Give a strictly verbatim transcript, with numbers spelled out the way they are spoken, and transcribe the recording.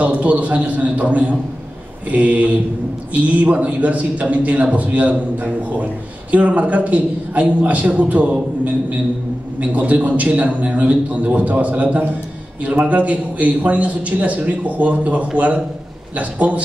Todos los años en el torneo. Eh, y bueno, y ver si también tienen la posibilidad de algún, de algún joven. Quiero remarcar que hay un, ayer justo me, me, me encontré con Chela en un, en un evento donde vos estabas, Salata, y remarcar que eh, Juan Ignacio Chela es el único jugador que va a jugar las once.